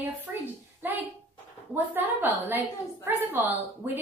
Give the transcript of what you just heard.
Your fridge. Like, what's that about? Like, first of all, we